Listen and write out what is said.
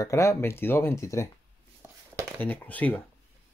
Crack 22-23. En exclusiva.